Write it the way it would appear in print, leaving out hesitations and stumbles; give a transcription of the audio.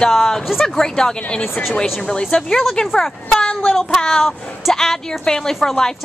Dog, just a great dog in any situation, really. So if you're looking for a fun little pal to add to your family for a lifetime,